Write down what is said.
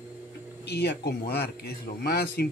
Y acomodar, que es lo más importante.